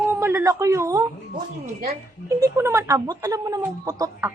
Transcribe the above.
Mga malalaki oh. Kunin mo dyan. Hindi ko naman abot. Alam mo namang putot ako.